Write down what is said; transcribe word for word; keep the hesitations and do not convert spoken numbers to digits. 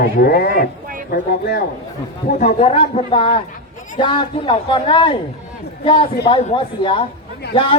โห ไปบอกแล้ว ผู้เฒ่าโบราณเพิ่นว่าอย่ากินเหล้าก่อนง่ายอย่าสิใบหัวเสีย อย่า